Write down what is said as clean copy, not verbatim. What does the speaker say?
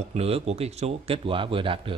Một nửa của cái số kết quả vừa đạt được.